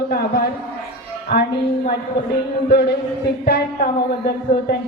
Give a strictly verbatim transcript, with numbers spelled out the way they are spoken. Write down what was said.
आभार. आणि माझे वडील थोडे स्ट्रिक्ट आहेत कामाबद्दल, सो त्यांच्या.